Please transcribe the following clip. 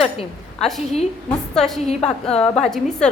चटणी अशी ही मस्त अशी ही भाजी मी सर्व.